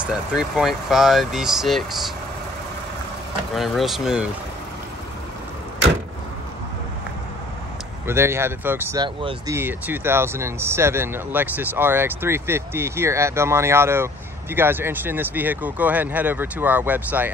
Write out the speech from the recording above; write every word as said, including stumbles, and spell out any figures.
That three point five V six running real smooth. Well, there you have it, folks. That was the two thousand seven Lexus R X three fifty here at Belmonte Auto. If you guys are interested in this vehicle, go ahead and head over to our website.